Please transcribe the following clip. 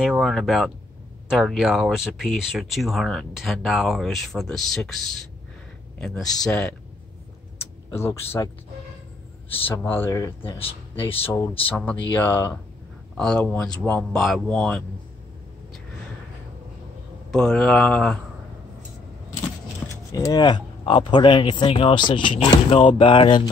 They run about $30 a piece or $210 for the six in the set. It looks like some other things, they sold some of the other ones one by one. But yeah, I'll put anything else that you need to know about in